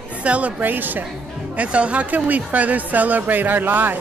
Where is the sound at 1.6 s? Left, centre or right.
Right.